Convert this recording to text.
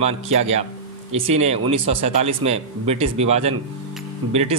किया गया। इसी ने 1947 में ब्रिटिश